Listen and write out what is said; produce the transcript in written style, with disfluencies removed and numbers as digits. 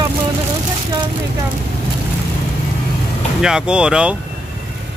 Mưa nó ướt hết trơn thì cần. Nhà cô ở đâu?